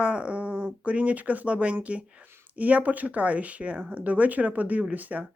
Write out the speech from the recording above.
Коріннячка слабенькі. І я почекаю ще, до вечора подивлюся.